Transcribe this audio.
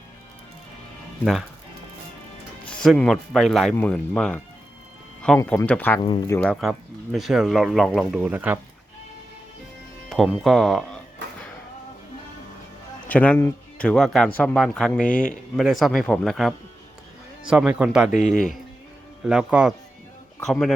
นะ ซึ่งหมดไปหลายหมื่นมาก ห้องผมจะพังอยู่แล้วครับ ไม่เชื่อลองดูนะครับ ผมก็ ฉะนั้นถือว่าการซ่อมบ้านครั้งนี้ไม่ได้ซ่อมให้ผมนะครับ ซ่อมให้คนตาดี แล้วก็เขาไม่ได้